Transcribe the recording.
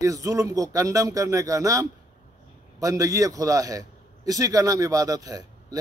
इस जुल्म को कंडम करने का नाम बंदगी खुदा है, इसी का नाम इबादत है।